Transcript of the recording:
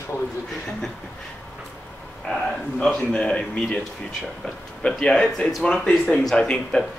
Execution? Not in the immediate future, but yeah, it's one of these things I think that.